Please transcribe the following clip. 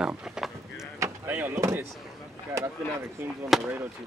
Daniel Lopez. God, I've been out of Kingsville and Laredo too.